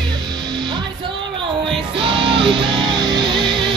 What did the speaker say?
Eyes are always open.